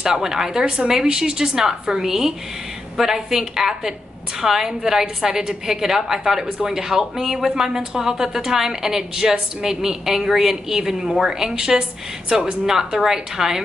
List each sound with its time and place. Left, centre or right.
0.0 s a woman's voice: centre